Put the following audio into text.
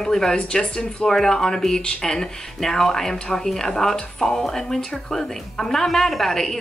I believe I was just in Florida on a beach, and now I am talking about fall and winter clothing. I'm not mad about it.